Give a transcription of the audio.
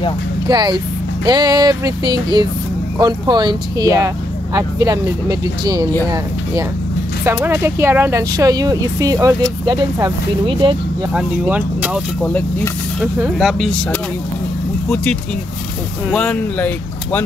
Yeah. Guys, everything is on point here at Villa Medellin. Yeah. So I'm gonna take you around and show you. You see all these gardens have been weeded. Yeah, and you want now to collect this rubbish and we put it in one.